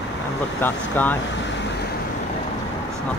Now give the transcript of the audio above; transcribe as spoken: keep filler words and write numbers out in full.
And look at that sky. It's not